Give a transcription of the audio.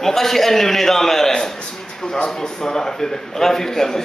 مابقاش يأنبني ضميري. تعرفوا الصراحة في هذاك غا في الكمال.